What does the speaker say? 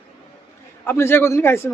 আপনি যে কদিন খাইছেন।